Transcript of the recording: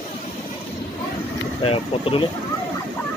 Saya foto dulu.